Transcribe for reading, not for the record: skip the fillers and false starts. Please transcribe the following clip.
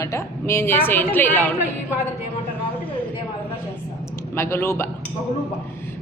మేము చేసే ఇంట్లో ఇలా ఉంటుంది. ఈ మాదిరి చేయమంటారు కాబట్టి మేము ఇదే మాదిరిగా చేస్తాం. మగలూబ. మగులూబ.